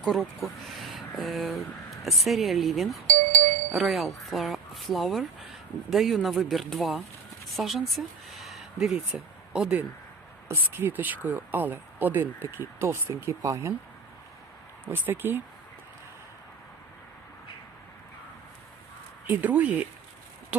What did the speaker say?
Коробку. Серія Living Royal Flower. Даю на вибір два саджанці. Дивіться, один з квіточкою, але один такий товстенький пагін. Ось такий. І другий.